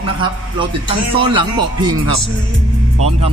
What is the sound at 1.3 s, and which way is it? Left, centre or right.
Speech, centre.